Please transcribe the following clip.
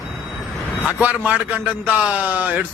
Acquire ಮಾಡ್ಕೊಂಡಂತ.